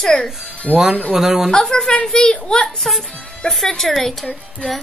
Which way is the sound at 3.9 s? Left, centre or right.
Centre.